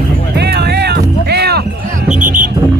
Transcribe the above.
ええよええよええよ。